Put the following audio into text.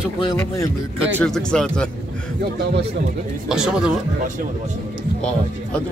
Çok oyalamayın. Kaçırdık zaten. Yok, daha başlamadı. Başlamadı mı? Başlamadı. Aa, hadi.